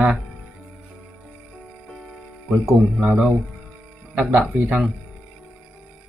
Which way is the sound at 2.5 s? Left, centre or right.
Centre.